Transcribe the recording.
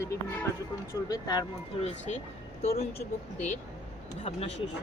বিভিন্ন কার্যক্রম চলবে, তার মধ্যে রয়েছে তরুণ যুবকদের ভাবনা শীর্ষক।